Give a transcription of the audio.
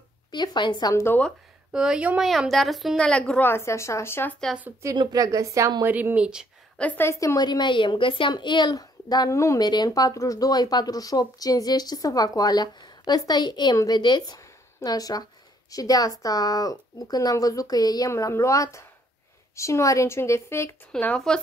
E fain să am două. Eu mai am, dar sunt alea groase așa și astea subțiri nu prea găseam, mărimi mici. Ăsta este mărimea M. Găseam L, dar numere în 42, 48, 50, ce să fac cu alea? Ăsta e M, vedeți? Așa. Și de asta, când am văzut că e M, l-am luat și nu are niciun defect. A fost.